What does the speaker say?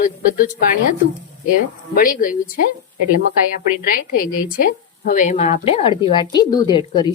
બધું જ પાણી હતું એ બળી ગયું છે, એટલે મકાઈ આપણી ડ્રાય થઈ ગઈ છે. હવે એમાં આપણે અડધી વાટકી દૂધ એડ કરીશું.